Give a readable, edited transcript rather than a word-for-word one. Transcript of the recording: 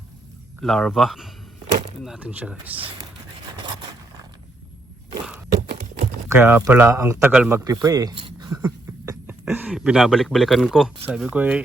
Larva. Tignan natin siya, guys. Kaya pala ang tagal magpipi eh. Binabalik-balikan ko. Sabi ko eh,